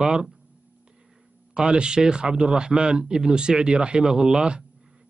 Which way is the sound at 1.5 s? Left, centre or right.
Right.